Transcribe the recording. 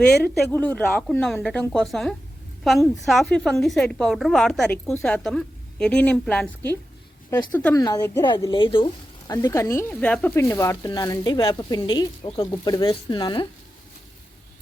వేరు తెగులు రాకుండా ఉండటం కోసం సాఫీ ఫంగిసైడ్ పౌడర్ వాడతారు ఎక్కువ శాతం ఎడీనియం ప్లాంట్స్కి. ప్రస్తుతం నా దగ్గర అది లేదు, అందుకని వేపపిండి వాడుతున్నానండి. వేపపిండి ఒక గుప్పెడు వేస్తున్నాను.